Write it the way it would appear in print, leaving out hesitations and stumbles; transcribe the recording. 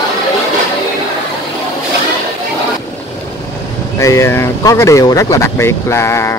Thì có cái điều rất là đặc biệt là.